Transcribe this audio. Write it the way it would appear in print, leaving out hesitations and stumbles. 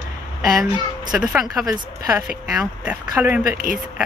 So the front cover's perfect now. The colouring book is